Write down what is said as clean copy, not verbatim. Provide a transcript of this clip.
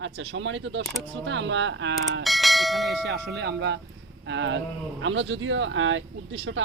আচ্ছা, সম্মানিত দর্শক শ্রোতা, আমরা এখানে এসে আসলে আমরা যদিও উদ্দেশ্যটা।